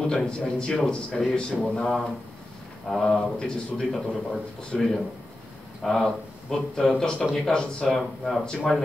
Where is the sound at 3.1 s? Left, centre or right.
Centre.